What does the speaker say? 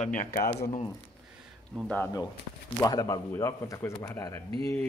Da minha casa não dá, meu. Guarda bagulho. Olha quanta coisa guardada. Meu.